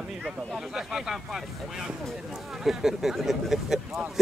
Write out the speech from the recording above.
Lăsați fata în pace, mă ia.